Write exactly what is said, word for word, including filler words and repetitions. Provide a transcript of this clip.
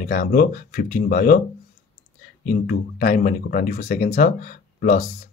हाम्रो फिफ्टिन भयो, into time भनेको twenty four second छ, प्लस।